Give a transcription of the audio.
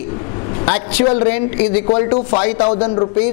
Actual rent is equal to 5,000 rupees.